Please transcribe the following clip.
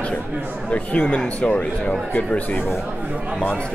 They're human stories, you know, good versus evil, monster.